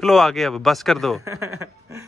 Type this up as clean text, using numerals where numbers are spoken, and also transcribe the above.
लो आगे, अब बस कर दो।